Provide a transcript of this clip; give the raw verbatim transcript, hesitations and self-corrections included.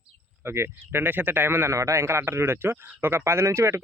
Okay, ten days అయితే time ఉందన్నమాట. ఇంకా అట్టర్ చూడొచ్చు. ఒక పది నుంచి పెట్టుకో.